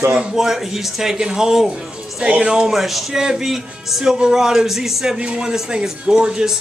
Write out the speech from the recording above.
What he's taking home. He's taking home a Chevy Silverado Z71. This thing is gorgeous.